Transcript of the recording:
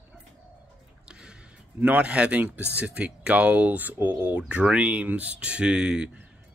Not having specific goals or dreams to